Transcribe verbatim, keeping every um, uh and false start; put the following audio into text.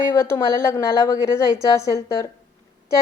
व तुम्हाला लग्नाला वगैरे जायचं असेल तर. त्या.